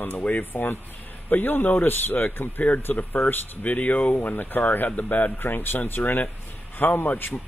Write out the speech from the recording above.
On the waveform. But you'll notice compared to the first video when the car had the bad crank sensor in it, how much